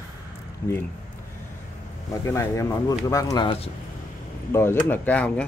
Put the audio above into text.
Nhìn. Mà cái này em nói luôn các bác là đời rất là cao nhé.